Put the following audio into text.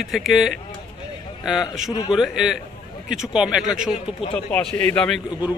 থেকে শুরু করে কিছু কম 1,70,000, 75, 80 এই দামে গরু।